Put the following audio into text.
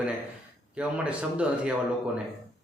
કહેવા માટે શબ્દ નથી આવા લોકોને.